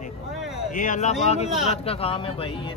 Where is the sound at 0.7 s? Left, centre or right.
Centre.